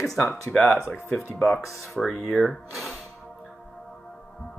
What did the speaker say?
It's not too bad. It's like $50 for a year.